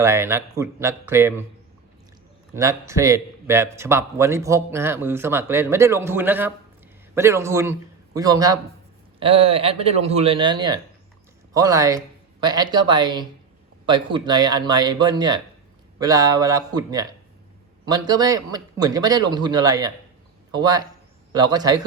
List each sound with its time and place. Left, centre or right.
0.0 s speech: centre
2.6 s speech: centre